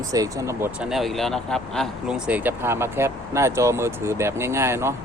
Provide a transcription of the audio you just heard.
เสกชนบท Channel อีกแล้วนะครับอ่ะลุงเสกจะพามาแคปหน้าจอมือถือแบบง่ายๆเนาะ